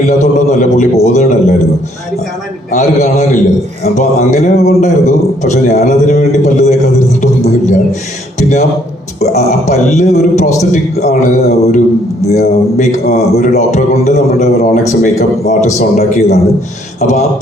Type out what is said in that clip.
ഇല്ലാത്തതുകൊണ്ടൊന്നുമല്ല, പുള്ളി ബോധേഡല്ലായിരുന്നു, ആരും കാണാനില്ല. അപ്പൊ അങ്ങനെ ഉണ്ടായിരുന്നു. പക്ഷെ ഞാനതിനു വേണ്ടി പല്ല് തേക്കാതിരുന്നിട്ടൊന്നുമില്ല. പിന്നെ ആ പല്ല് ഒരു പ്രോസ്തറ്റിക് ആണ്, ഒരു ഡോക്ടറെ കൊണ്ട് നമ്മുടെ Ronex makeup artist ഉണ്ടാക്കിയതാണ്. അപ്പൊ ആ